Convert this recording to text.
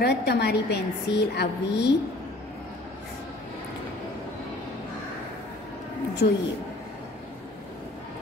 જ તમારી પેન્સિલ આવવી જોઈએ.